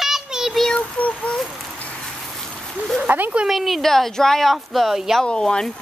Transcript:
I think we may need to dry off the yellow one.